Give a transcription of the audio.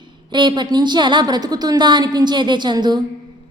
రేపటి నుంచి ఎలా బ్రతుకుతుందా అనిపించేదే చందు.